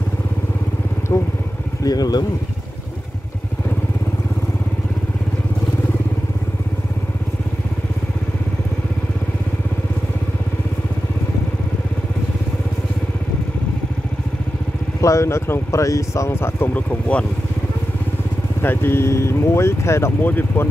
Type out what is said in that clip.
អូភ្លៀងលឹមផ្លូវនៅក្នុងព្រៃសង្ឃសហគមន៍រុក្ខវ័នថ្ងៃទី1ខែ11។